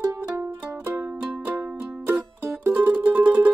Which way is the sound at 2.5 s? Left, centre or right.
Centre.